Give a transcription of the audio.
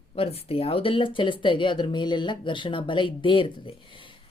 ವರ್ತಿಸುತ್ತೆ. ಯಾವುದೆಲ್ಲ ಚಲಿಸ್ತಾ ಇದೆಯೋ ಅದರ ಮೇಲೆಲ್ಲ ಘರ್ಷಣಾ ಬಲ ಇದ್ದೇ ಇರ್ತದೆ.